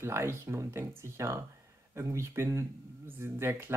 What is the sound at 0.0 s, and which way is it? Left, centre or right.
Speech, right.